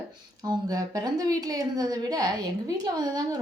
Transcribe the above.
அவங்க பிறந்த வீட்டில் இருந்ததை விட எங்கள் வீட்டில் வந்து தாங்க.